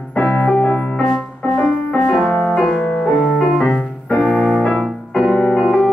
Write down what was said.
(no speech)